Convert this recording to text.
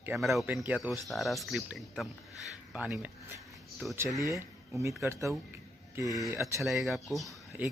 Camera open किया तो सारा स्क्रिप्ट एकदम पानी में। तो चलिए, उम्मीद करता हूँ कि अच्छा लगेगा आपको। एक।